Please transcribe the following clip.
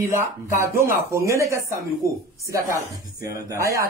La k'a dɔn k'a fɔ n ne ka Samiri ko siga t'a la. A y'a.